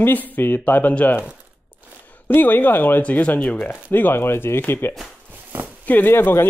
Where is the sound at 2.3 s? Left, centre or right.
Left.